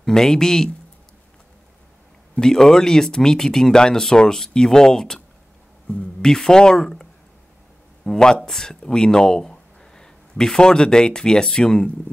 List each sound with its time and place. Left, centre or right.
0.0 s speech: centre
2.4 s speech: centre